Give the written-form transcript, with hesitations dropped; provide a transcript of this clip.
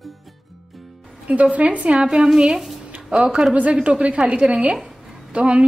तो फ्रेंड्स यहाँ पे हम ये खरबूजा की टोकरी खाली करेंगे। तो हम